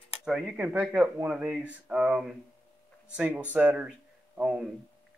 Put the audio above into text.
So you can pick up one of these single setters on